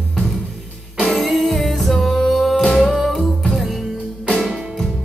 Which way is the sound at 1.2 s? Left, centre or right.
Centre.